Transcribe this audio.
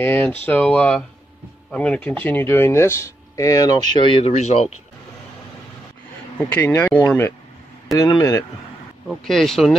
And so I'm going to continue doing this, and I'll show you the result. Okay, now form it in a minute. Okay, so now.